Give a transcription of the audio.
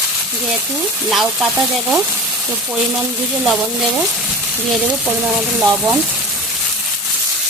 যেহেতু লাউ পাতা দেব, তো পরিমাণ বুঝে লবণ দেব। দিয়ে দেবো পরিমাণ মতো লবণ।